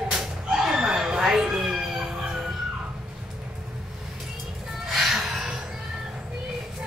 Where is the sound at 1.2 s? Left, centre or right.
Centre.